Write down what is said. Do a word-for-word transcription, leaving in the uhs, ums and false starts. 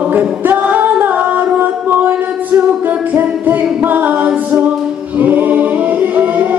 Ka tana ruat moi na chu ka thlen thei ma zo.